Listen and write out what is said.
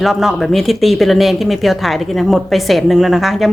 รอบนอกแบบนี้ที่ตีเป็นระแนงที่แม่เพียวถ่ายตะกี้นะหมดไป100,000แล้วนะคะยัง